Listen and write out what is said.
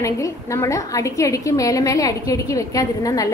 ആണെങ്കിൽ നമ്മൾ അടുക്കി അടുക്കി മേലെ മേലെ അടുക്കി അടുക്കി വെക്കാതിരുന്നാൽ നല്ല.